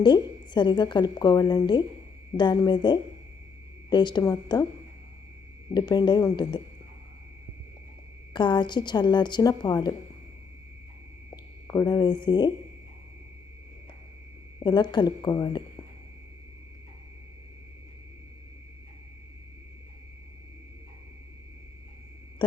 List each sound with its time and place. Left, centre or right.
0.0 s a woman's voice: centre
5.7 s a woman's voice: centre
8.3 s a woman's voice: centre
11.7 s a woman's voice: centre
14.6 s a woman's voice: centre
22.4 s a sound: centre